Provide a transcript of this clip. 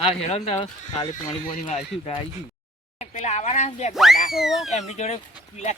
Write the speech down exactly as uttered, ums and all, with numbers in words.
હા, હેડો ને તો ખાલી પાણી બોણી વાળશું તો આવીશું. પેલા આવવાના બે ગોડા, એમની જોડે પેલા.